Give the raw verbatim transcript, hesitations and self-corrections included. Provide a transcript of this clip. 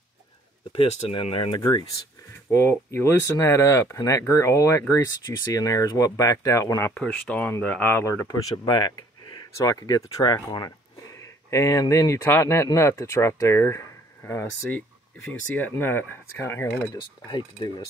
The piston in there and the grease. Well, you loosen that up, and that all that grease that you see in there is what backed out when I pushed on the idler to push it back so I could get the track on it. And then you tighten that nut that's right there. Uh, see if you can see that nut, it's kind of here. Let me just, I hate to do this.